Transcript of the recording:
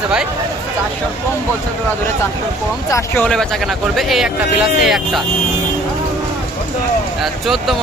ভাই 400 কম বলছে, দৌড়া দূরে 400 কম, 400 হলে বেচা কেনা করবে। এই একটা প্লাস এই একটা 14।